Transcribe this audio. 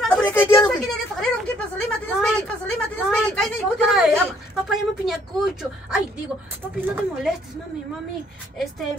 Abre kay diálogo. Rirunkipas Lima tinaspayki, Lima tinaspayki, kayna kutiramunki. Papay, ama piñakuychu. Ay, digo, papi, no te molestes, mami, mami. Este,